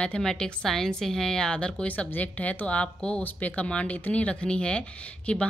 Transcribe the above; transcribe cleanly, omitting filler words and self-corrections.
Mathematics, science से हैं या अदर कोई सब्जेक्ट है, तो आपको उस पर कमांड इतनी रखनी है कि।